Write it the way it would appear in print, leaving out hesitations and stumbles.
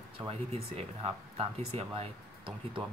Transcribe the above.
จะไว้ที่ pin 11 นะครับ ตามที่เสียบไว้ตรงที่ตัว